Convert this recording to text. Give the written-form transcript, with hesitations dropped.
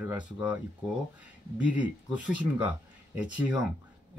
내려갈 수가 있고 미리 그 수심과 지형,